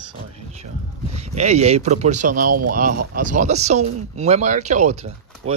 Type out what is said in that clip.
Só, gente, ó. É, e aí proporcional, as rodas são, uma é maior que a outra. Ou é